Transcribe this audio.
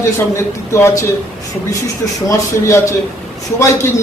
যেসব নেতৃত্ব আছে, বিশিষ্ট সমাজসেবী আছে, সবাইকে।